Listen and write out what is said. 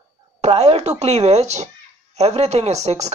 Prior to cleavage, everything is 6.